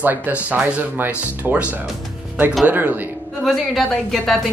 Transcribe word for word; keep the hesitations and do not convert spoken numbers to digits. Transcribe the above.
Like the size of my torso. Like literally. Wasn't your dad like, get that thing